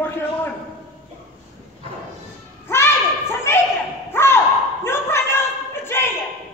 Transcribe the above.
North Carolina. Private Tamika Ho, Newport News, Virginia.